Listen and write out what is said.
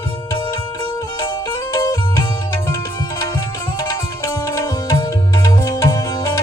(no speech)